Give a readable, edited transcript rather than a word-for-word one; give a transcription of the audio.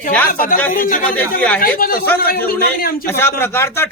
या सध्या स्थितीमध्ये जी आहे तसंच ठेवणे अशा प्रकारचा.